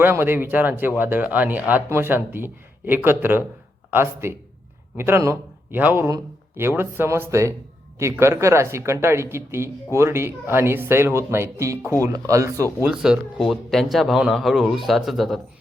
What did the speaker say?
डोळ्यामध्ये विचारांचे वादळ आणि आत्मशांती एकत्र असते. मित्रांनो, ह्यावरून एवढंच समजतंय की कर्क राशी कंटाळली की ती कोरडी आणि सैल होत नाही, ती खोल ओलसर होत त्यांच्या भावना हळूहळू साचत जातात.